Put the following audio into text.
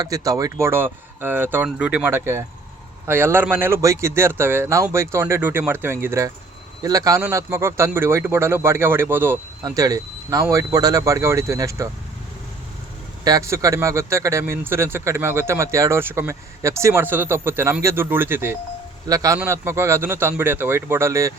ಆಗ್ತಿತ್ತಾ white board ತೊಗೊಂಡು duty ಮಾಡೋಕ್ಕೆ? ಎಲ್ಲರ ಮನೇಲೂ ಬೈಕ್ ಇದ್ದೇ ಇರ್ತವೆ. ನಾವು ಬೈಕ್ ತೊಗೊಂಡೇ ಡ್ಯೂಟಿ ಮಾಡ್ತೀವಿ ಹಂಗಿದ್ರೆ. ಇಲ್ಲ, ಕಾನೂನಾತ್ಮಕವಾಗಿ ತಂದುಬಿಡಿ, ವೈಟ್ ಬೋರ್ಡಲ್ಲೂ ಬಾಡಿಗೆ ಹೊಡಿಬೋದು ಅಂತೇಳಿ. ನಾವು ವೈಟ್ ಬೋರ್ಡಲ್ಲೇ ಬಾಡಿಗೆ ಹೊಡಿತೀವಿ ನೆಕ್ಸ್ಟು. ಟ್ಯಾಕ್ಸು ಕಡಿಮೆ ಆಗುತ್ತೆ, ಕಡಿಮೆ ಇನ್ಸೂರೆನ್ಸು ಕಡಿಮೆ ಆಗುತ್ತೆ, ಮತ್ತು 2 ವರ್ಷಕ್ಕೊಮ್ಮೆ FC ಮಾಡಿಸೋದು ತಪ್ಪುತ್ತೆ, ನಮಗೆ ದುಡ್ಡು ಉಳಿತೈತಿ. ಇಲ್ಲ, ಕಾನೂನಾತ್ಮಕವಾಗಿ ಅದನ್ನು ತಂದುಬಿಡಿ ಆಯ್ತಾ ವೈಟ್ ಬೋರ್ಡಲ್ಲಿ.